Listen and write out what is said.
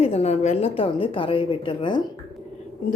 இதை நான் வெல்லத்தை வந்து கரைய விட்டுறேன். இந்த